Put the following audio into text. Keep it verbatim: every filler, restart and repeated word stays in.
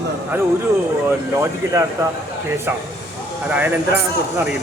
അത് ഒരു ലോജിക്കില്ലാത്ത കേസാണ്. അത് അയാൾ എന്തിനാണ് കൊടുത്തതെന്ന് അറിയില്ല.